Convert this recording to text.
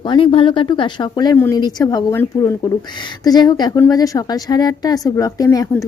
অনেক ভালো কাটুক আর সকলের মনের ইচ্ছা ভগবান পূরণ করুক। তো যাই হোক, এখন বাজে সকাল 8:30। সো ব্লগটি আমি এখন।